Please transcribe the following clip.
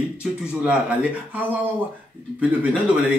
Tu es toujours là à râler. Ah ouais. Le président.